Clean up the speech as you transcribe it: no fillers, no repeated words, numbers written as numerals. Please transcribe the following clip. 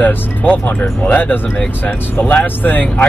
Says 1200. Well, that doesn't make sense. The last thing I